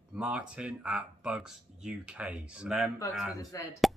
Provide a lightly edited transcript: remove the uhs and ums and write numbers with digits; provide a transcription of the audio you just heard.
Martin at Bugz UK. So them Bugs with a Z.